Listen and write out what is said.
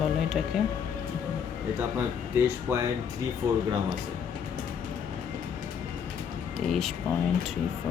বলো এটাকে। এটা আপনার 23.34 গ্রাম আছে। 23.34।